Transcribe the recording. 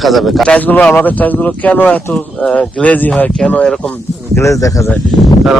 যাবে। টাইলসগুলো, আমাদের টাইলসগুলো কেন এত গ্লেজি হয়, কেন এরকম গ্লেজ দেখা যায়? কারণ